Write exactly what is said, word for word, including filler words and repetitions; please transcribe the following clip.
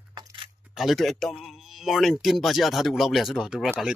কালিতো একদম মৰ্ণিং তিন বাজি আধা দি ওলাবলৈ আছে তো, তোৰ পৰা কালি।